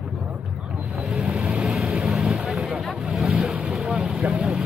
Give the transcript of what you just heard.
(no speech)